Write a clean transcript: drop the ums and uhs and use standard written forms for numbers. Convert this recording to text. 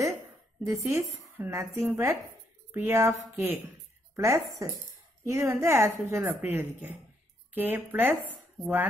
This is nothing but P of k plus, இது வந்து as usual அப்படி எழுதிக்க, k plus 1.